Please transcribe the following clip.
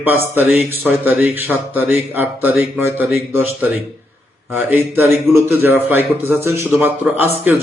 5 তারিখ, 6 তারিখ, 7 তারিখ, 8 তারিখ, 9 তারিখ, 10 তারিখ, এই তারিখগুলোতে যারা ফ্লাই করতে চাচ্ছেন শুধুমাত্র আজকের।